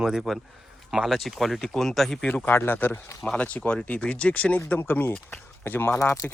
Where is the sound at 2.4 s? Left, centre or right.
Left.